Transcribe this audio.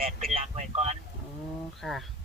8 เป็นหลักไว้ก่อน อ๋อ ค่ะ